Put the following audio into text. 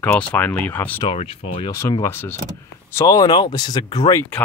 Of course, finally, you have storage for your sunglasses. So all in all, this is a great car.